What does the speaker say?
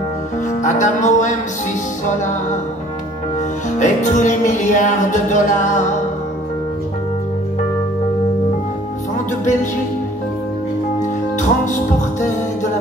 Adamo MC Solaar et tous les milliards de dollars. Vent de Belgique transportait de la